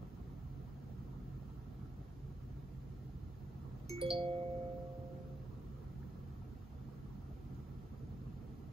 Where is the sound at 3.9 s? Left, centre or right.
Centre.